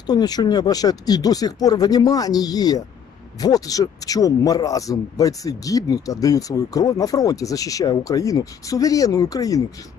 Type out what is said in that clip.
Никто ничего не обращает и до сих пор внимание. Вот же в чем маразм. Бойцы гибнут, отдают свою кровь на фронте, защищая Украину, суверенную Украину.